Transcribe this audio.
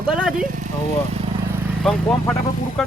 બલાજી. હોવે. પણ કોમ ફટાફટ પૂરું કર.